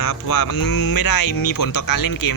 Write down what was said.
ครับเพราะว่ามันไม่ได้มีผลต่อการเล่นเกม